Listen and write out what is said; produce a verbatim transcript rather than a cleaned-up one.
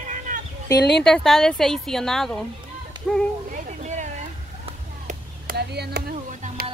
Tilín te está decepcionado. La vida no me jugó tan mal.